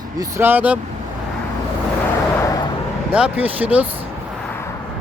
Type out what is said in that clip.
Yusra Hanım. Ne yapıyorsunuz?